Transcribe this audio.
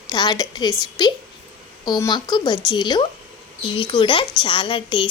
Third recipe ఓమాకు బజ్జీలు. ఇవి కూడా చాలా.